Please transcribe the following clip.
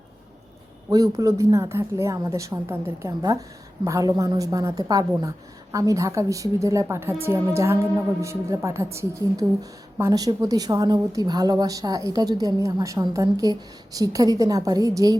ওই উপলব্ধি না থাকলে আমাদের সন্তানদেরকে আমরা ভালো মানুষ বানাতে পারবো না। আমি ঢাকা বিশ্ববিদ্যালয়ে পাঠাচ্ছি, আমি জাহাঙ্গীরনগর বিশ্ববিদ্যালয়ে পাঠাচ্ছি, কিন্তু মানুষের প্রতি সহানুভূতি, ভালোবাসা, এটা যদি আমি আমার সন্তানকে শিক্ষা দিতে না পারি, যেই